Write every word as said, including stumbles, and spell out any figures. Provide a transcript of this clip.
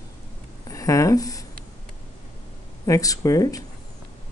Half x squared.